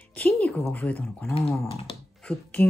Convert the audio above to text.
筋肉が増えたのかな。腹筋。